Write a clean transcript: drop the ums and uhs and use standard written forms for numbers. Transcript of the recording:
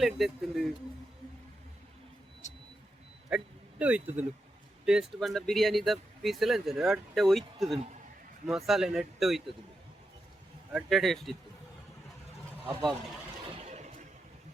ಎಡ್ಡೆ ಇತ್ತುಂಡು, ಎಡ್ಡೆ ಒಯ್ತುದುಂಡು ಟೇಸ್ಟ್ ಪಂಡ ಬಿರಿಯಾನಿದ ಪೀಸ್ ಎಲ್ಲ ಅಂಚನೆ ಎಡ್ಡೆ ಒಯ್ತುದುಂಡು, ಮಸಾಲೆ ಎಡ್ಡೆ ಒಯ್ತುದುಂಡು, ಎಡ್ಡೆ ಟೇಸ್ಟ್ ಇತ್ತು. ಅಬ್ಬಾ.